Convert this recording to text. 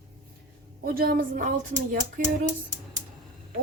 Ocağımızın altını yakıyoruz.